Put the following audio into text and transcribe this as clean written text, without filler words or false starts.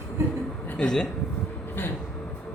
এই যে।